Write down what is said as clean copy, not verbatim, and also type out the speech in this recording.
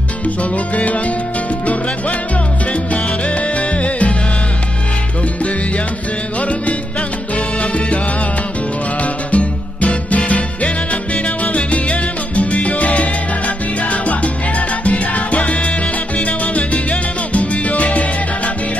Solo quedan los recuerdos en la arena, donde ya se dormitando la piragua. Y era la piragua de Guillermo Cubillo. Era la piragua, era la piragua. Era la piragua de Guillermo Cubillo. Era la piragua.